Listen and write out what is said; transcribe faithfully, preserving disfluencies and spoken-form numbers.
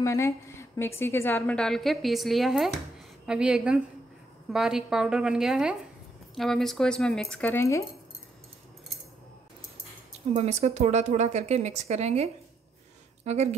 मैंने मिक्सी के जार में डाल के पीस लिया है। अब ये एकदम बारीक पाउडर बन गया है। अब हम इसको इसमें मिक्स करेंगे। अब हम इसको थोड़ा थोड़ा करके मिक्स करेंगे। अगर।